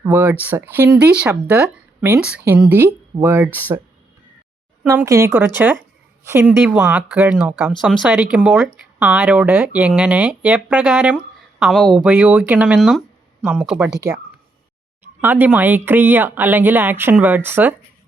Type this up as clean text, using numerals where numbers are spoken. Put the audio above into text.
Words. Hindi Shabd means Hindi words. നമുക്കിനി കുറച്ച് ഹിന്ദി വാക്കുകൾ നോക്കാം. സംസാരിക്കുമ്പോൾ ആരോട്, എങ്ങനെ, എപ്രകാരം അവ ഉപയോഗിക്കണമെന്നും നമുക്ക് പഠിക്കാം. ആദ്യമായി ക്രിയ അല്ലെങ്കിൽ ആക്ഷൻ വേർഡ്സ്.